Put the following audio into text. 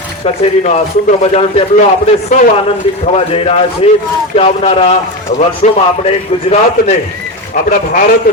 કચેરીનો આ સુંદર મજાનો ટેબ્લો. આપણે સૌ આનંદિત થવા જઈ રહ્યા છીએ કે આવનારા વર્ષોમાં આપણે ગુજરાતને, આપણા ભારત.